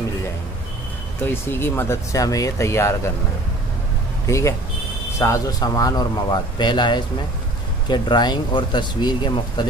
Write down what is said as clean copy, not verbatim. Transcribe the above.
मिल जाएंगे। तो इसी की मदद से हमें ये तैयार करना है, ठीक है। साज़ो सामान और मवाद, पहला है इसमें कि ड्राइंग और तस्वीर के मुख्तलिफ।